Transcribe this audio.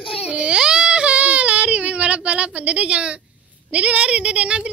Ya, lari main balap-balapan. Dede jangan. Dede lari, Dede Nabil.